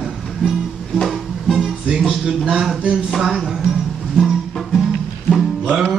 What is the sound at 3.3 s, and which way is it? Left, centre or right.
Music, centre.